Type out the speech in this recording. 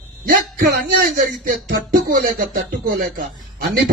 ఎక్కడ అన్యాయం జరిగితే తట్టుకోలేక తట్టుకోలేక అన్ని.